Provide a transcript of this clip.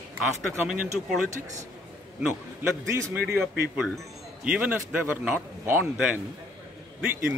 After coming into politics? No. Let these media people, even if they were not born then, the